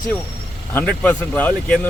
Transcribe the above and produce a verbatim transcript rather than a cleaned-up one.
Hundred percent రావాలి కేంద్రం.